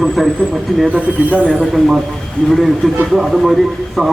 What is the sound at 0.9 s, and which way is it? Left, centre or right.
Speech, right.